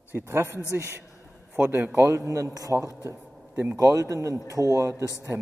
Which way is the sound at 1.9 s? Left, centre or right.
Right.